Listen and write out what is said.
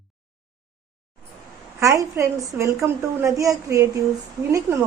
Hi friends, welcome to Nadhiya Creatives. இன்றைக்கி நம்ம